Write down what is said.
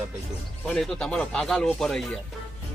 ભાઈ તું. પણ એ તો તમારો ભાગ આલવો પડે યાર.